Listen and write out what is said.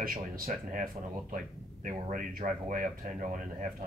Especially in the second half when it looked like they were ready to drive away up 10 going into halftime.